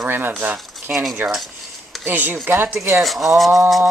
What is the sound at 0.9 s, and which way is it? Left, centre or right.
Speech, right.